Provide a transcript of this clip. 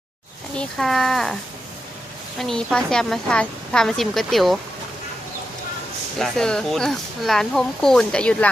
สวัสดีค่ะ วันนี้พ่อแซมมาพามาชิมก๋วยเตี๋ยว ร้านโฮมคูณ ร้านโฮมคูณจะอยู่หลัง